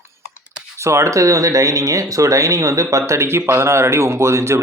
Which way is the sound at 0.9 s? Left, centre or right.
Right.